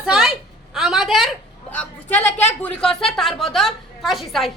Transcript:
চাই আমাদের ছেলেকে গুলি করছে, তার বদল ফাঁসি চাই।